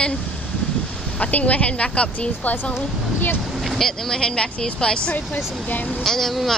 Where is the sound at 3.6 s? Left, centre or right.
Centre.